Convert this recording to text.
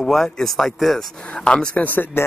What? It's like this. I'm just going to sit down.